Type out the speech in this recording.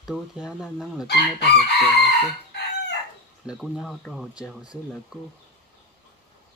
Tub thiab Naj Neeb lawv kuj nyob rau hauv tsev hauv xwb, lawv kuj nyob rau hauv tsev hauv xwb, lawv kuj.